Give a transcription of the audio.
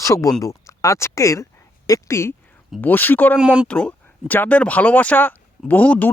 দর্শক বন্ধু, আজকের একটি বশীকরণ মন্ত্র, যাদের ভালোবাসা বহু দূর।